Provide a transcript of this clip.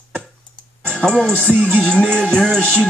I won't see you get your nails, your hair shit.